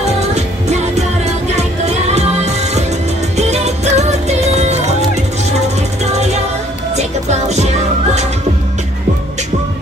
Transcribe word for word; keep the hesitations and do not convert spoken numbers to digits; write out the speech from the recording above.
나 걸어갈 거야. 그래 꽃들로 샤워할 거야. Take a bow shower.